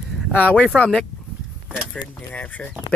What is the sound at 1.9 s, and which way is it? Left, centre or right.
Speech, left.